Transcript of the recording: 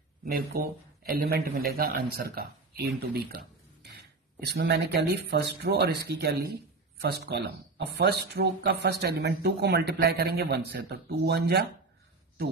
मेरे को एलिमेंट मिलेगा आंसर का, ए इंटू बी का। इसमें मैंने क्या ली, फर्स्ट रो, और इसकी क्या ली, फर्स्ट कॉलम। अब फर्स्ट रो का फर्स्ट एलिमेंट 2 को मल्टीप्लाई करेंगे 1 से, तो 2 1 जा 2।